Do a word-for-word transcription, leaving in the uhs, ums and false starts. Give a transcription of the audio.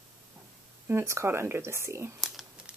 And it's called Under the Sea.